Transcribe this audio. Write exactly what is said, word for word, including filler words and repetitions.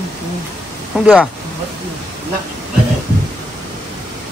Không được à?